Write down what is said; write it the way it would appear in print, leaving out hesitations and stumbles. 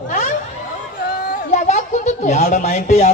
ಆ? ಯಾವಾಗ ಕುಂದಿತ್ತು? 2 90.